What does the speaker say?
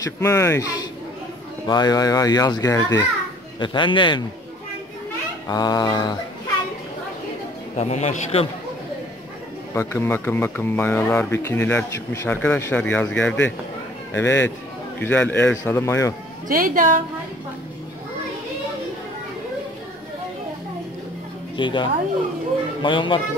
Çıkmış. Vay vay vay, yaz geldi. Efendim. Aa. Tamam aşkım. Bakın bakın bakın, mayolar, bikiniler çıkmış arkadaşlar. Yaz geldi. Evet. Güzel el salı mayo. Ceyda. Ceyda. Mayon var kızım.